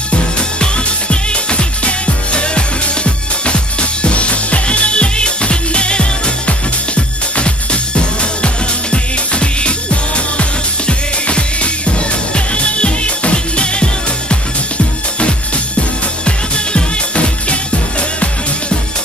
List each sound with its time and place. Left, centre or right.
0.6 s music: left
16.3 s music: left